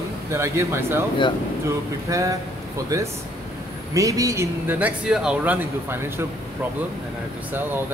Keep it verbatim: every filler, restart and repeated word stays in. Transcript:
That I gave myself Yeah. to prepare for this. Maybe in the next year I'll run into financial problem and I have to sell all that.